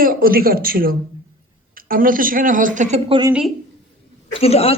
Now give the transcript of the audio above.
অধিকার ছিল, আমরা তো সেখানে হস্তক্ষেপ করিনি। কিন্তু।